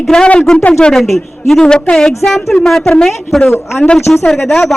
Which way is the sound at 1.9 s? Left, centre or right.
Centre.